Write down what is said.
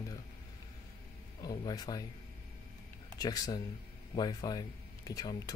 The Wi-Fi Jackson Wi-Fi become